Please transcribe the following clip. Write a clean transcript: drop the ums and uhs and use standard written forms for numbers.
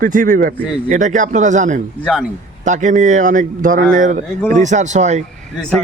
পৃথিবীব্যাপী। জি, জি। এটা কি আপনারা জানেন? জানি। তাকে নিয়ে অনেক ধরনের হ্যাঁ, রিসার্চ হয়।